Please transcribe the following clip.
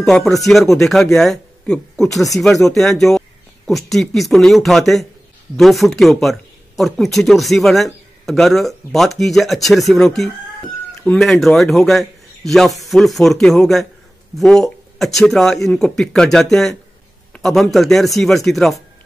तौर पर रिसीवर को देखा गया है कि कुछ रिसीवर्स होते हैं जो कुछ टीपीस को नहीं उठाते 2 फुट के ऊपर, और कुछ जो रिसीवर हैं, अगर बात की जाए अच्छे रिसीवरों की, उनमें एंड्रॉयड हो गए या फुल 4K हो गए, वो अच्छी तरह इनको पिक कर जाते हैं। अब हम चलते हैं रिसीवर्स की तरफ।